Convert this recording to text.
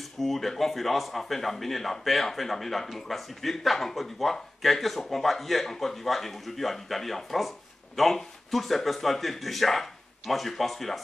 Discours, des conférences, afin d'amener la paix, afin d'amener la démocratie véritable en Côte d'Ivoire, qui a été son combat hier en Côte d'Ivoire et aujourd'hui en Italie et en France. Donc, toutes ces personnalités déjà, moi je pense que la